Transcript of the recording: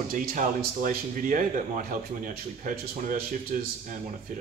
Detailed installation video that might help you when you actually purchase one of our shifters and want to fit